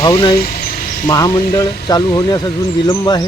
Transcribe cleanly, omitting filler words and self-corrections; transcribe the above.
भाव नाही. महामंडळ चालू होण्यास अजून विलंब आहे.